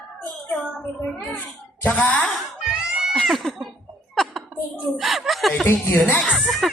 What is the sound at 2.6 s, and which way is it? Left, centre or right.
Goat, centre.